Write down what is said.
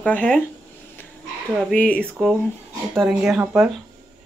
का है। तो अभी इसको उतारेंगे यहाँ पर।